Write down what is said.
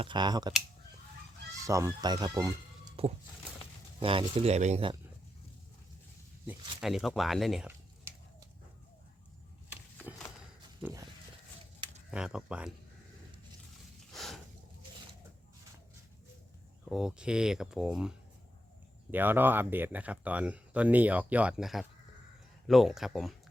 ขาเขาก็ ซ่อมไปครับผมผู้ งานนี่คือเลื่อยไปยังครับ นี่อันนี้ผักหวานได้เนี่ยครับ นี่ครับ งาผักหวาน โอเคครับผม เดี๋ยวรออัปเดตนะครับ ตอนต้นนี้ออกยอดนะครับ โล่งครับผม